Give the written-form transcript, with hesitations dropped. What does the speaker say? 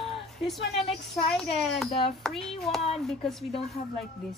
This one I'm excited. The free one because we don't have like this.